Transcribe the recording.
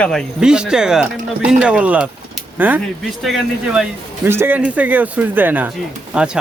ভাই। 20 টাকা 3 ডাবল লাভ। হ্যাঁ, 20 টাকার নিচে ভাই। 20 টাকার নিচে কেউ সুইচ দেয় না। আচ্ছা।